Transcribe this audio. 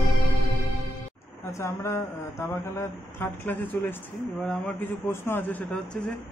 আচ্ছা, আমরা দাবা খেলার থার্ড ক্লাসে চলে এসেছি। এবার আমার কিছু প্রশ্ন আছে, সেটা হচ্ছে যে